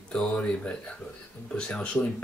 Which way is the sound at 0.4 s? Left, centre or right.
Left.